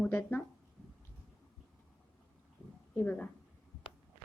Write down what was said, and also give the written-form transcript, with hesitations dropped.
होतात ना. हे बघा.